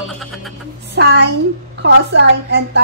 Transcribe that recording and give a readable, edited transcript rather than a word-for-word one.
Sine, cosine, and